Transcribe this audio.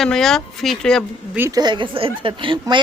হইয়া ফিট হইয়া বিট হয়ে গেছে।